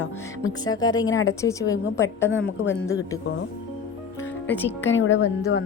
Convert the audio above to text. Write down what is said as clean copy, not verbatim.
മിക്സാക്കാതെ ഇങ്ങനെ അടച്ച് വെച്ച് വേകുമ്പോൾ പെട്ടെന്ന് നമുക്ക് വെന്ത് കിട്ടിക്കോളും. ചിക്കൻ ഇവിടെ വെന്ത്.